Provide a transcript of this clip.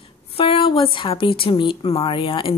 Farah was happy to meet Maria in